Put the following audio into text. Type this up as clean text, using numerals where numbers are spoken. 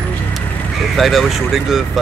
In fact, I was shooting till